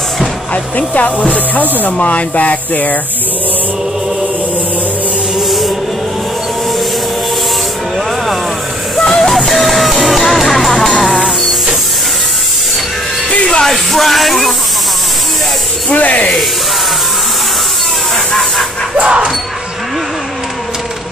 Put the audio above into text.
I think that was a cousin of mine back there. Wow. Be my friend! Let's play!